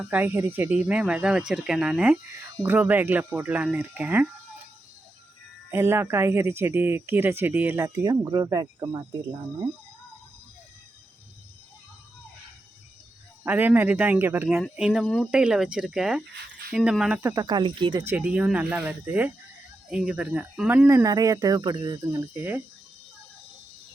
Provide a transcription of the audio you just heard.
காய்கறி செடியுமே விதை வச்சுருக்கேன் நான். க்ரோ பேக்கில் போடலான்னு இருக்கேன். எல்லா காய்கறி செடி, கீரை செடி எல்லாத்தையும் க்ரோ பேக்கு மாற்றிடலான்னு. அதே மாதிரி தான் இங்கே பாருங்க, இந்த மூட்டையில் வச்சுருக்க இந்த மணத்த தக்காளி கீரை செடியும் நல்லா வருது. இங்கே பாருங்க, மண் நிறைய தேவைப்படுது இதுங்களுக்கு.